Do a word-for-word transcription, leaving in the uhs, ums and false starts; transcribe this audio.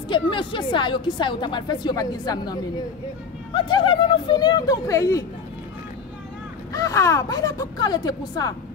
Paske mesye sa yo, ki sa yo ta pral fè si yo pa t gen zam nan men nou? Antere nou, nou fini an don peyi. Ah, bagay la pap ka rete konsa.